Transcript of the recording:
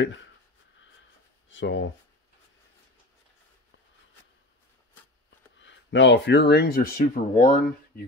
So now if your rings are super worn, you